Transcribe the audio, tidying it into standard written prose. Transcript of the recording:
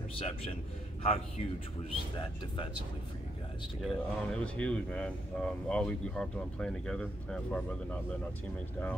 Interception. How huge was that defensively for you guys to get? Yeah, it was huge, man. All week we harped on playing together, playing for our brother, not letting our teammates down.